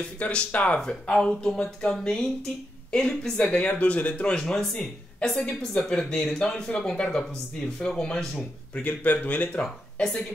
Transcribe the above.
Ficar estável, automaticamente ele precisa ganhar dois eletrões, não é assim? Essa aqui precisa perder, então ele fica com carga positiva, fica com mais um, porque ele perde um eletrão. Essa aqui